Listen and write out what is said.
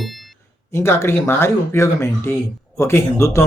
ఇంకా అక్కడికి మారి ఉపయోగం ఏంటి? ఓకే, హిందుత్వం.